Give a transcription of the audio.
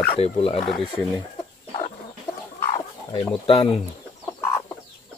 Sate pula ada di sini. Ayam hutan.